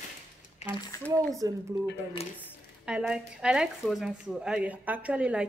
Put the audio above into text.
And frozen blueberries. I like frozen fruit. I actually like.